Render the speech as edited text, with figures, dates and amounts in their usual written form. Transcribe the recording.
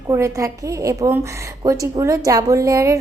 করে থাকি এবং কোটিগুলো ডাবল লেয়ারের।